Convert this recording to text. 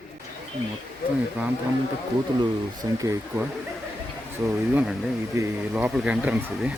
మొత్తం ఈ ప్రాంతం అంతా కోతులు సంఖ్య ఎక్కువ. సో ఇదిగోనండి, ఇది లోపలికి ఎంట్రన్స్ ఇది.